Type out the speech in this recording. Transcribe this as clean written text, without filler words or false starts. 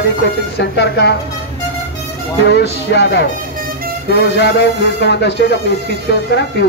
Coaching centre का Piyush Yadav. Piyush Yadav please come on the stage, अपनी speech पेश करें। पीयूष।